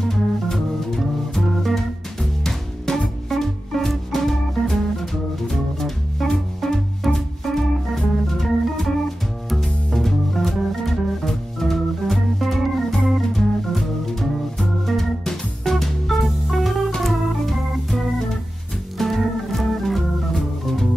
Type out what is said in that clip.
(no speech)